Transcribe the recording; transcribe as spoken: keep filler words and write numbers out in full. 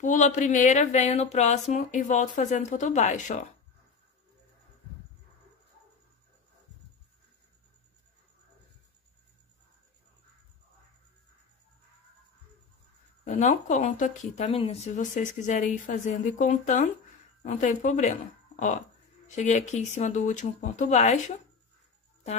Pulo a primeira, venho no próximo e volto fazendo ponto baixo, ó. Eu não conto aqui, tá, meninas? Se vocês quiserem ir fazendo e contando, não tem problema, ó. Cheguei aqui em cima do último ponto baixo, tá?